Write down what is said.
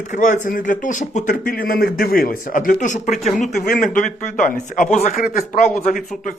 Відкриваються не для того, щоб потерпілі на них дивилися, а для того, щоб притягнути винних до відповідальності або закрити справу за відсутності.